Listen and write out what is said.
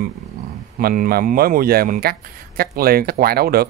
Mình mà mới mua về mình cắt liền, cắt hoài đâu được.